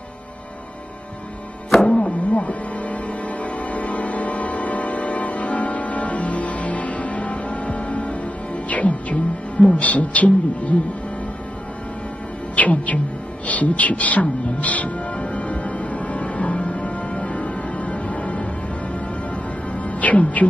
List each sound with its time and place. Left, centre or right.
1.9 s music: left
9.7 s speech: left
12.5 s speech: left
15.1 s music: left